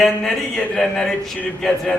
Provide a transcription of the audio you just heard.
Yiyenleri yedirenleri, pişirip getirenleri.